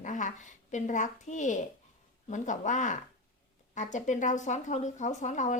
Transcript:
นะคะ เป็นรักที่ เหมือนกับว่า อาจจะเป็นเราซ้อนเขาหรือเขาซ้อนเรา